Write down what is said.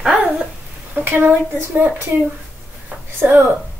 I kind of like this map too. So.